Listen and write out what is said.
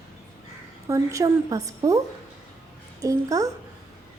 కొంచెం పసుపు, ఇంకా.